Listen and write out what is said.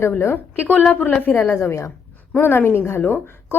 ठरवलं की कोल्हापूरला फिरायला जाऊया, म्हणून आम्ही निघालो.